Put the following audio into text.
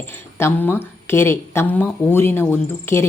ತಮ್ಮ ಕೆರೆ, ತಮ್ಮ ಊರಿನ ಒಂದು ಕೆರೆ.